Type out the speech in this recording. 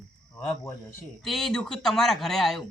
હવે ભુવાજી હશે. તે દુઃખ તમારા ઘરે આવ્યું.